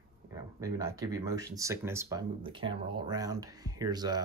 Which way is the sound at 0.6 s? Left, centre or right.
Centre.